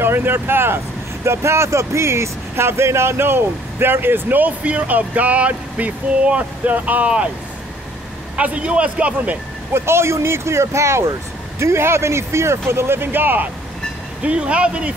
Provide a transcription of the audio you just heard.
Are in their path. The path of peace have they not known. There is no fear of God before their eyes. As a U.S. government, with all your nuclear powers, do you have any fear for the living God? Do you have any